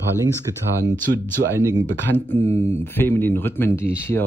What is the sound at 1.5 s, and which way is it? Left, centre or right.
Speech, centre.